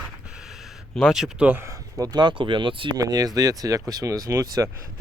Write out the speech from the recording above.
Начебто однакові, але ці, мені здається, якось вони гнуться.